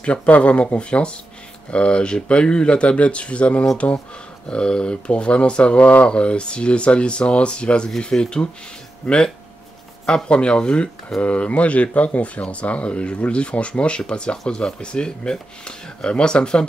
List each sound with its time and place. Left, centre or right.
0.0 s speech: left